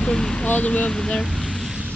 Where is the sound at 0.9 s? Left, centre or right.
Left.